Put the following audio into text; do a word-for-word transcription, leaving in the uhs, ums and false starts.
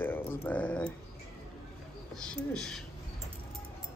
Man. Sheesh.